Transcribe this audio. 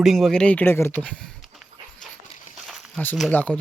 वगैरे इकडे करतो. हा सुद्धा दाखवतो.